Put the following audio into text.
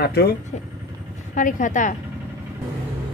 Manado. Variegata.